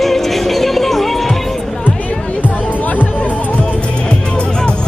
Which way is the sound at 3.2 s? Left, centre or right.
Left.